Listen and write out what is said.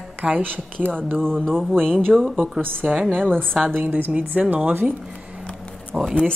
Caixa aqui, ó, do novo Angel Eau Croisière, né, lançado em 2019. Ó, e